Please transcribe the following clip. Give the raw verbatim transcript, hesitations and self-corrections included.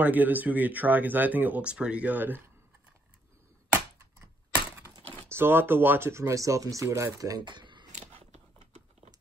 Want to give this movie a try because I think it looks pretty good. So I'll have to watch it for myself and see what I think.